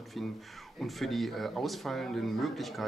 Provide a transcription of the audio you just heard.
Stattfinden und für die ausfallenden Möglichkeiten.